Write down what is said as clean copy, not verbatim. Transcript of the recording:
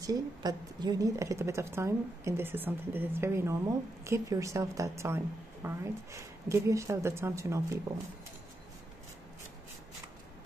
But you need a little bit of time, and this is something that is very normal. Give yourself that time, all right? Give yourself the time to know people.